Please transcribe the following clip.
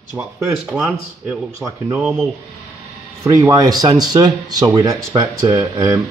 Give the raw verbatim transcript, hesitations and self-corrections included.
So at first glance, it looks like a normal three wire sensor, so we'd expect a, um,